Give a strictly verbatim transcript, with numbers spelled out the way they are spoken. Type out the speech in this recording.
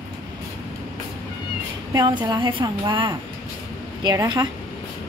แม่อ้อมจะเล่าให้ฟังว่า เดี๋ยวนะคะ